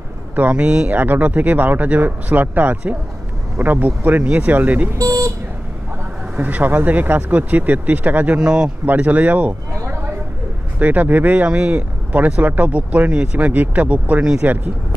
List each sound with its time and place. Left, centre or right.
0.4 s speech: right
4.9 s speech: right
6.3 s speech: right
8.4 s speech: centre
8.8 s speech: right